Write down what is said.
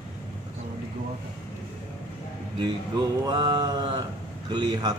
Kalau di Gowa, Pak? Di Gowa kelihatan.